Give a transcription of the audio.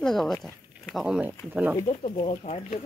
लगा हुआ था गाँव में बना। उधर तो बहुत हर जगह।